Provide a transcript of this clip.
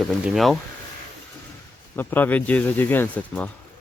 Będzie miał. No prawie że 900 ma.